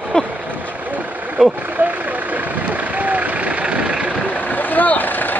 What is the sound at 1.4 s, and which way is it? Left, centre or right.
Speech, right.